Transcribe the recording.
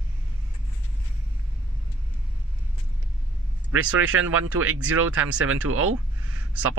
Restoration 1280 times 720. Support.